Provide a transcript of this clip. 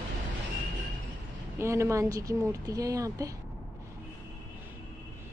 ये हनुमान जी की मूर्ति है यहाँ पे।